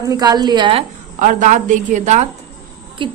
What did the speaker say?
निकाल लिया है। और दांत देखिए, दांत।